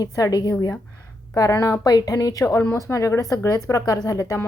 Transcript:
हीच साडी घेऊया, कारण पैठणीचे ऑलमोस्ट माझ्याकडे सगळेच प्रकार झाले, त्यामुळे.